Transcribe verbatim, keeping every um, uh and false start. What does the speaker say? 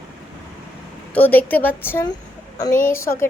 তো দেখতে পাচ্ছেন আমি সকেট।